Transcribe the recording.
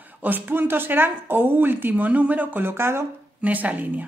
Os puntos serán o último número colocado nesa línea.